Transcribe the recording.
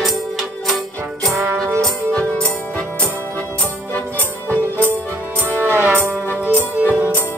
(no speech)